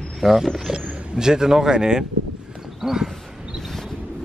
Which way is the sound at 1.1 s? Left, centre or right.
Right.